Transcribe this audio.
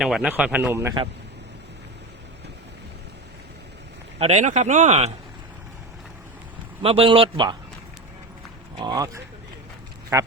จังหวัดนครพนมนะครับ เอาได้เนาะครับเนาะ มาเบิ้งรถบ่ อ๋อ ครับ